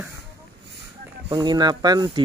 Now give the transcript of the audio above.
Penginapan di